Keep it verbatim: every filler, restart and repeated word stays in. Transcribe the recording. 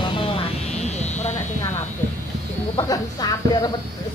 Melas. Ora nek sing ngalape. Engko pakan sapi ora wedhus.